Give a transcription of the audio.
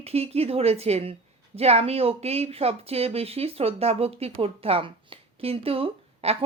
ঠিকই ধরেছেন যে আমি ওকেই সবচেয়ে বেশি শ্রদ্ধাভক্তি করতাম, কিন্তু এখন।